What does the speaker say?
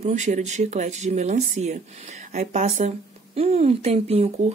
Um cheiro de chiclete de melancia. Aí passa um tempinho curto.